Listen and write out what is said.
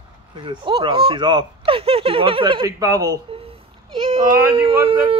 Look at this scrub, she's off. She wants that big bubble. Yeah. Oh, she wants that.